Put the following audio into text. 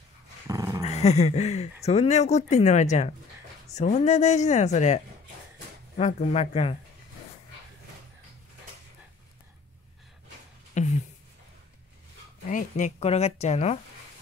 そんな怒ってんの、まーちゃん。そんな大事なの、それ。まーくん、まーくん。はい、寝っ転がっちゃうの？